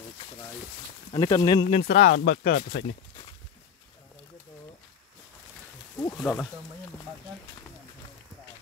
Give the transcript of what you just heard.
អានេះក៏និនស្រាបើកើតស្អីនេះអូដល់។